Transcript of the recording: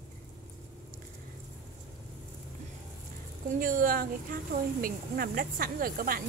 Cũng như cái khác thôi, mình cũng làm đất sẵn rồi các bạn.